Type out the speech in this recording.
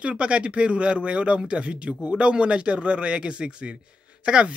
Tori pakati perurarura, yoda kumuita video call, uda kumuona achiita rurarura yake sex here? Saka.